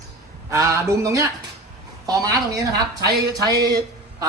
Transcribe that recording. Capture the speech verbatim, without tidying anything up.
อ่าดุมตรงเนี้ย คอม้าตรงนี้นะครับ ใช้ใช้